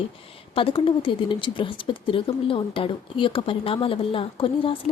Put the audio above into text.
11వ తేదీ నుంచి బృహస్పతి తిరోగమనంలో ఉంటాడు. ఈ యొక్క పరిణామాల వల్ల కొన్ని రాశుల